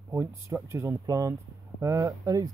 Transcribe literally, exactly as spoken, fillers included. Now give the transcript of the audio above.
point structures on the plant, uh, and it's